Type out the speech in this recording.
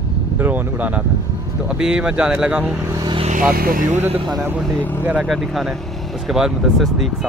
Drone उड़ाना था। तो अभी मैं जाने लगा हूँ, आपको व्यू जो दिखाना है वो लेक वगैरह का दिखाना है। उसके बाद मुदस्सर सदीक।